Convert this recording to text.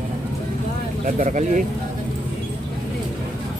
Darakal eh.